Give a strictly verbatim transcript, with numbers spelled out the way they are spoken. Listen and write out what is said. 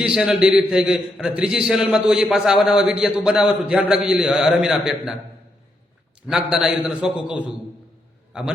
Channel delete થઈ ગઈ અને ત્રીજી ચેનલમાં તું હજી પાછા આવા નવા વિડીયો તું બનાવે તો ધ્યાન રાખજે હરામીના પેટના નાગદાના. એ તને ચોખ્ખું કહું છું. આ મને.